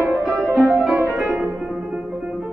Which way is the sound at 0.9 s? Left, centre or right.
Right.